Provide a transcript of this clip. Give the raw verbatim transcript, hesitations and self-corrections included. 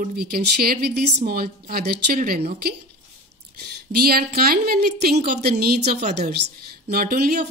We can share with these small other children, okay? We are kind when we think of the needs of others, not only of